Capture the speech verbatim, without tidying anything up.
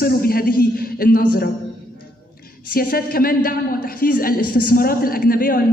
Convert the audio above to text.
بهذه النظرة. سياسات كمان دعم وتحفيز الاستثمارات الأجنبية.